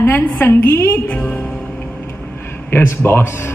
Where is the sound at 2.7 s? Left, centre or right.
Left.